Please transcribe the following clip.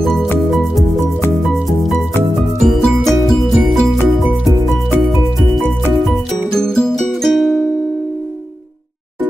(no speech)